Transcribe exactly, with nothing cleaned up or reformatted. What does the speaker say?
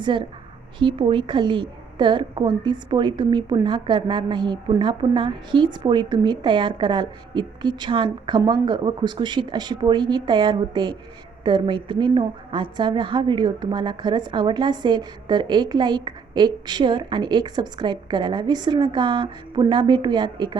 जर ही पोळी खाल्ली तर कोणतीच पोळी तुम्ही पुन्हा करणार नाही, पुन्हा पुन्हा हीच पोळी तुम्ही तयार कराल. इतकी छान खमंग व खुसखुशीत अशी पोळी ही तयार होते. तर मैत्रिणींनो, आजचा हा व्हिडिओ तुम्हाला खरंच आवडला असेल तर एक लाईक, एक शेअर आणि एक सबस्क्राईब करायला विसरू नका. पुन्हा भेटूयात एका.